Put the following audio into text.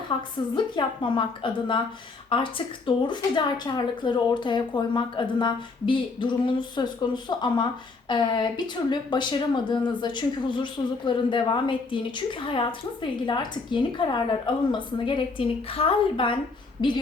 Haksızlık yapmamak adına, artık doğru fedakarlıkları ortaya koymak adına bir durumunuz söz konusu ama bir türlü başaramadığınızı, çünkü huzursuzlukların devam ettiğini, çünkü hayatınızla ilgili artık yeni kararlar alınmasını gerektiğini kalben biliyorsunuz.